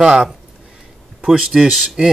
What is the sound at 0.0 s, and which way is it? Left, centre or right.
Speech, centre.